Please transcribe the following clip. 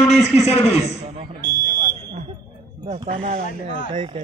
19 की सर्विस।